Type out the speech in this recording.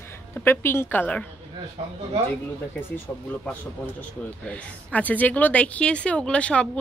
তারপরে pink colour. যেগুলো দেখাইছি সবগুলো 550 করে প্রাইস। আচ্ছা, যেগুলো দেখিয়েছি ওগুলো সবগুলো।